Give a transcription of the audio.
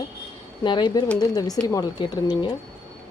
நிறைய பேர் வந்து இந்த விசிறி மாடல் கேட்டிருந்தீங்க.